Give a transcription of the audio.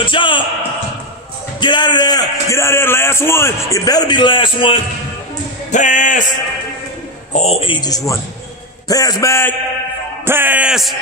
Jump. Get out of there. Get out of there. Last one. It better be the last one. Pass. All ages running. Pass back. Pass.